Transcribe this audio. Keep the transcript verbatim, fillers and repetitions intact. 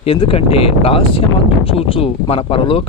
ఎందుకంటే రహస్యమందు చూచు మన పరలోక.